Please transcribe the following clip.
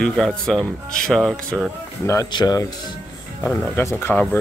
You got some Chucks or not Chucks. I don't know. Got some Converse.